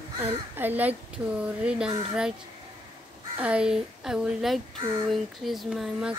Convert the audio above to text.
I like to read and write. I would like to increase my marks.